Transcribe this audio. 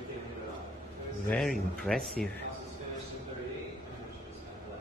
Very impressive.